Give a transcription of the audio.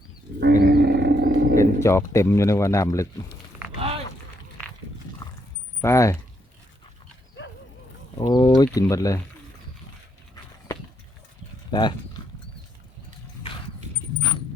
เห็นจอกเต็มอยู่นึกว่าน้ำลึก ไป โอ้ย กินหมดเลย ไป